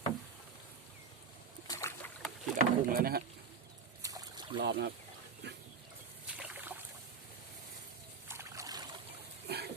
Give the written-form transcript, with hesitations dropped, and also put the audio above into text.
ที่ดักกุ้งแล้วนะฮะ รอบนะครับ